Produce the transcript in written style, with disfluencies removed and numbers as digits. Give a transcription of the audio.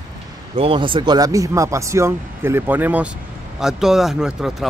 Lo vamos a hacer con la misma pasión que le ponemos a todos nuestros trabajos.